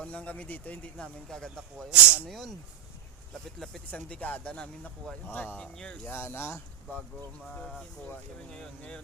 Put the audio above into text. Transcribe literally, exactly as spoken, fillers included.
Lang kami dito, hindi namin kagad nakuha yun. Ano yun? Lapit-lapit isang dekada namin nakuha yun. Ah, thirteen years. Yan ah. Bago makuha yung Ngayon, ngayon.